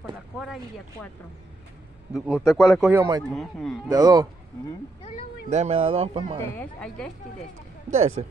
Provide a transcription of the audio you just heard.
Por la cora y de a 4. ¿Usted cuál escogió, maestro? De a 2. Deme de a 2, pues, madre. Hay de este y de este. De ese.